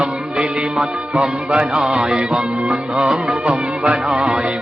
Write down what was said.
അമ്പിളിമാൻ വമ്പനായി വന്നു, വമ്പനായി.